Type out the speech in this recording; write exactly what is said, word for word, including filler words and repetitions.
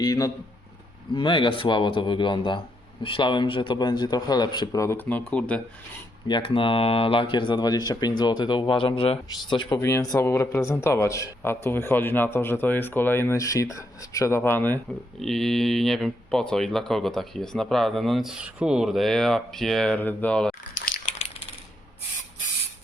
I no mega słabo to wygląda. Myślałem, że to będzie trochę lepszy produkt. No kurde, jak na lakier za dwadzieścia pięć złotych to uważam, że coś powinien sobą reprezentować. A tu wychodzi na to, że to jest kolejny shit sprzedawany i nie wiem po co i dla kogo taki jest. Naprawdę, no kurde, ja pierdolę.